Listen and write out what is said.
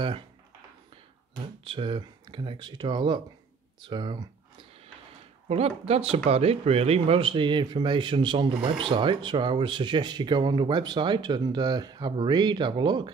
That connects it all up. So, well, that's about it really. Most of the information's on the website, so I would suggest you go on the website and have a read, have a look.